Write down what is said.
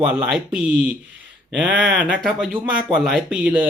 ว่าหลายปี นะครับอายุมากกว่าหลายปีเลย